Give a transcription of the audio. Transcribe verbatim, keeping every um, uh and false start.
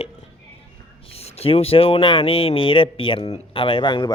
คิ้วเชลหน้านี่มีได้เปลี่ยนอะไรบ้างหรือเปล่า?